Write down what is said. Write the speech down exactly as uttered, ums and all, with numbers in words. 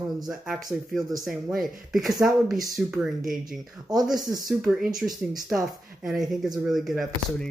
Clones that actually feel the same way, because that would be super engaging. All this is super interesting stuff, and I think it's a really good episode.